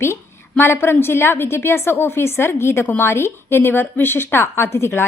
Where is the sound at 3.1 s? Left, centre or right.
Left.